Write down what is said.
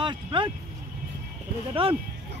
Back. Down.